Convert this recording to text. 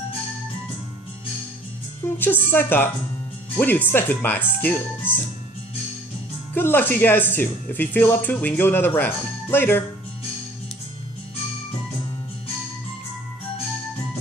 Just as I thought. What do you expect with my skills? Good luck to you guys, too. If you feel up to it, we can go another round. Later.